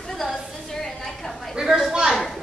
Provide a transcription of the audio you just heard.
With a scissor and I cut my Reverse one.